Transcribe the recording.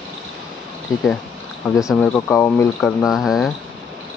ठीक है। अब जैसे मेरे को काउ मिल्क करना है।